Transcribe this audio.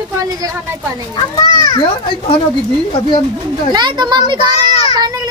पहन लीजिएगा, हम नहीं पहनेंगे। क्या नहीं पहनोगी जी? अभी हम नहीं तो मम्मी कह रही है पहनने के लिए।